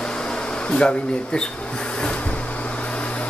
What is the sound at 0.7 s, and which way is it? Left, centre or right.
Speech, centre.